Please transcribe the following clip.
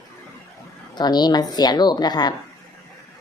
ตัวนี้มันเสียรูปนะครับ